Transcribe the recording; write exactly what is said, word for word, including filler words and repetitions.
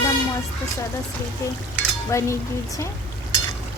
એકદમ મસ્ત સરસ રીતે બની ગયું છે.